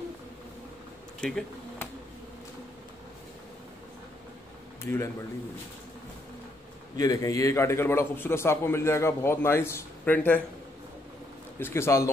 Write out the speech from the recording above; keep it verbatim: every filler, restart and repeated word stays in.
ठीक है, जी लाइन बढ़ ली। ये देखें, ये एक आर्टिकल बड़ा खूबसूरत सा आपको मिल जाएगा, बहुत नाइस प्रिंट है। इसके साथ।